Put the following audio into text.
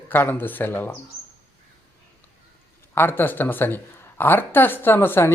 கடந்து செல்லலாம். அர்த்தாஷ்டம சனி. அர்த்தாஷ்டம சனி.